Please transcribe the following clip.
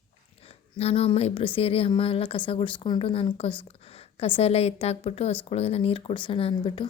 ನಾನು ಅಮ್ಮ ಇಬ್ಬರು ಸೇರಿ ಅಮ್ಮ ಎಲ್ಲ ಕಸ ಗುಡಿಸ್ಕೊಂಡ್ರು. ನಾನು ಕಸ ಎಲ್ಲ ಎತ್ತಾಕ್ಬಿಟ್ಟು ಹಸುಗಳಿಗೆಲ್ಲ ನೀರು ಕುಡ್ಸೋಣ ಅಂದ್ಬಿಟ್ಟು.